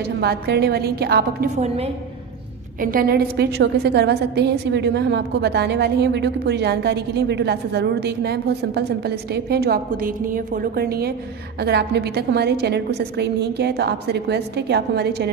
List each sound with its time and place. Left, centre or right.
0.2 s a woman's voice: right
2.8 s a woman's voice: right